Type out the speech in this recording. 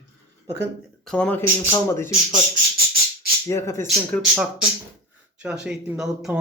Bakın, kalamar kemiğim kalmadığı için bir parça diğer kafesten kırıp taktım. Çarşıya gittiğimde alıp tamam.